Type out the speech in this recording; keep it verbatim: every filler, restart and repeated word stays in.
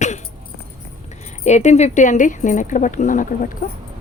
Eighteen fifty అండి. నేను ఎక్కడ పట్టుకున్నాను అక్కడ పట్టుకో.